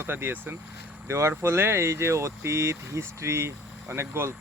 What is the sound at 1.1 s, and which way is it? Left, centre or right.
Speech, right.